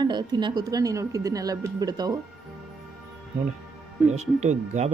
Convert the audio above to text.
ತಿನ್ನಕ್ಕೆ ಕುತ್ಕೊಂಡು ನೀನು ಉಳ್ಕಿದ್ದನ್ನೆಲ್ಲ ಬಿಟ್ಬಿಡ್ತಾವೆ. ನೋಡಿ ಎಷ್ಟು ಗಾಬರಿ.